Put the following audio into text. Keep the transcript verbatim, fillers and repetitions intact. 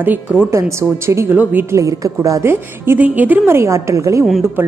மாதிரி குரோட்டன்ஸோ செடிகளோ வீட்டில் இருக்கக்கூடாது. இது எதிர்மறை ஆற்றல்களை உண்டு பண்ணும்.